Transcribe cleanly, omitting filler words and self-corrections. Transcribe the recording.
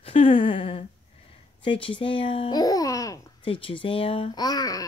Say 주세요. Say 주세요.